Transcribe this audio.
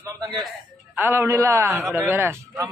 Alhamdulillah udah beres.